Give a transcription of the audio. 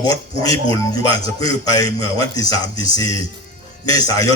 บถผู้มีบุญอยู่บ้านสะพือไปเมื่อวันที่ 3 ที่ 4 เมษายน